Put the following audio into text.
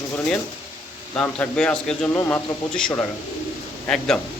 করে নিন। দাম থাকবে আজকের জন্য মাত্র 2500 টাকা একদম।